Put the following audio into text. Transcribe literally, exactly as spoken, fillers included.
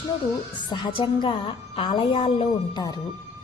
కృష్ణుడు సహజంగా ఆలయాల్లో ఉంటారు.